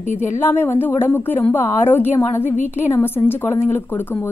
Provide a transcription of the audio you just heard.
இது எல்லாமே வந்து உடம்புக்கு ரொம்ப ஆரோக்கியமானது. வீட்லேயே நம்ம செஞ்சு குழந்தைங்களுக்கு கொடுக்கும்போது.